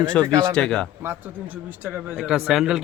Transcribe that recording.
320 টাকা। মাত্র 320 টাকা পেয়ে যাবেন। একটা স্যান্ডেল।